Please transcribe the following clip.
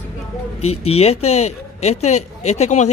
Y este, ¿cómo se